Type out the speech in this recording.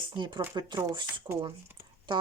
Дніпропетровську.